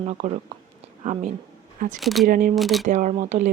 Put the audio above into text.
করুক, আমিন। আজকে বিরিয়ানির মধ্যে দেওয়ার মতো।